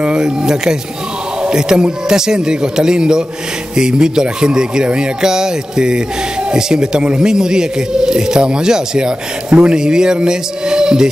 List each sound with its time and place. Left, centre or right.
0.0 s speech: centre